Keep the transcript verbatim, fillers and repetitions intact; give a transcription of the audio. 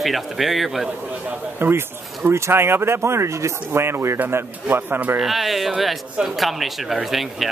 Feet off the barrier, but... Were you, were you tying up at that point, or did you just land weird on that left final barrier? I, I, combination of everything, yeah.